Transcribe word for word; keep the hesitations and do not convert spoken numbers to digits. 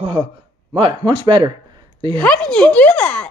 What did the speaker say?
Much, much better. The, uh, How did you do that?